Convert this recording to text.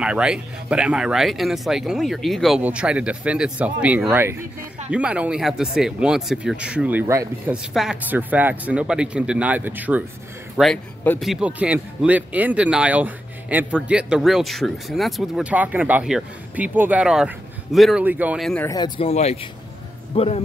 I right? But am I right? And it's like only your ego will try to defend itself being right. You might only have to say it once if you're truly right, because facts are facts and nobody can deny the truth, right? But people can live in denial and forget the real truth. And that's what we're talking about here. People that are literally going in their heads going like, but am